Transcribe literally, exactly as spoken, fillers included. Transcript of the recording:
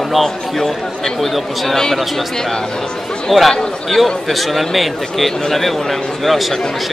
Un occhio e poi dopo se ne va per la sua strada. Ora, io personalmente, che non avevo una, una grossa conoscenza